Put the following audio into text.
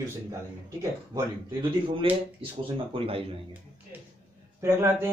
से निकालेंगे, ठीक है, वॉल्यूम। तो ये दो तीन फॉर्मूले इस क्वेश्चन में आपको रिवाइज में आएंगे। फिर अगला आते हैं।